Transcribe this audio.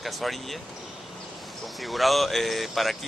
Swaringim, configurado para aquí.